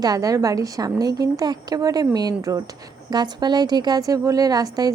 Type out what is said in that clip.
দাদার বাড়ির সামনেই কিন্তু একেবারে মেন রোড, গাছপালায় ঢেকে আছে বলে রাস্তায়।